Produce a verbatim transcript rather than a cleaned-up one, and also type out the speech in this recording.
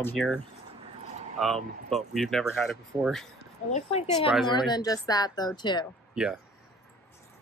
Here, um, but we've never had it before. It looks like they have more than just that though, too. Yeah.